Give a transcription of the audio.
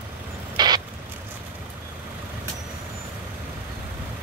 (no speech)